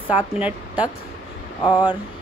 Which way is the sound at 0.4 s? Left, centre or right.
Centre.